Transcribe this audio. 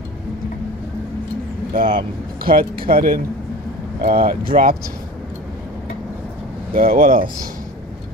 Cutting, dropped. What else?